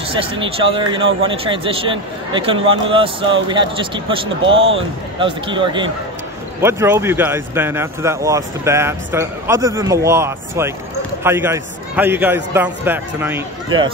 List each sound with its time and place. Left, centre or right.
0.1 s speech: centre